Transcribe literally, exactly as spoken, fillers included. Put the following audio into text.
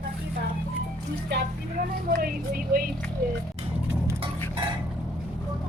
চার দিন মানে ওই ওই ওই।